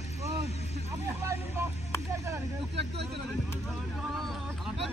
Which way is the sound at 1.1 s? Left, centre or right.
Centre.